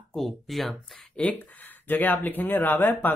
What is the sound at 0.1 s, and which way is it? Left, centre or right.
Speech, centre.